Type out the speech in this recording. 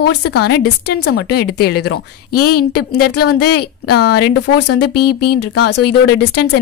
ஃபோர்ஸுக்கான டிஸ்டன்ஸை மட்டும் எடுத்து எழுதுறோம். ஏ இன்ட்டு இந்த இடத்துல வந்து ரெண்டு ஃபோர்ஸ் வந்து பிபின்னு இருக்கா? ஸோ இதோட டிஸ்டன்ஸ்.